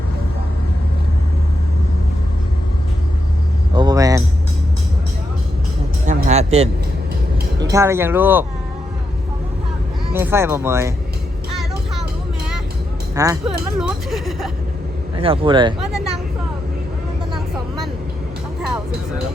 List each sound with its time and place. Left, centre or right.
3.8 s music: centre
6.1 s music: right
7.6 s speech: centre
10.2 s speech: centre
13.1 s music: centre
15.2 s speech: centre